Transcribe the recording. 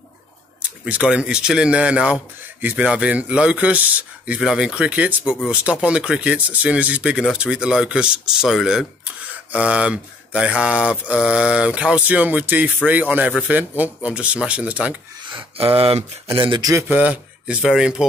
He's got him, he's chilling there now. He's been having locusts, he's been having crickets, but we will stop on the crickets as soon as he's big enough to eat the locusts solo. They have calcium with D3 on everything. Oh, I'm just smashing the tank. And then the dripper is very important.